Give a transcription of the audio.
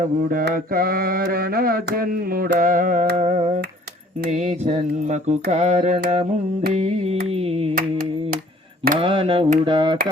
కారణ జన్ముడా, నీ జన్మకు కారణముంది. మానవుడా.